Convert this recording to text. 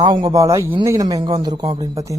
நான் உங்கள் பாலா. இன்றைக்கி நம்ம எங்கே வந்திருக்கோம் அப்படின்னு பார்த்தீங்கன்னா,